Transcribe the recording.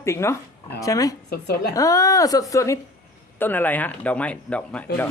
ติกเนาะ ใช่ไหม สดๆ เลย เออ สดๆ นี่ต้นอะไรฮะ ดอกไม้ ดอกไม้ ดอก